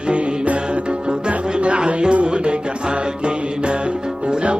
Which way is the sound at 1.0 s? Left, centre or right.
Right.